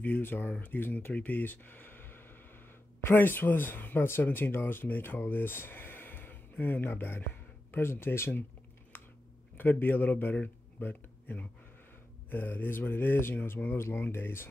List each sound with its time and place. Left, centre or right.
0.0 s speech: left
8.9 s a sound: left
9.6 s speech: left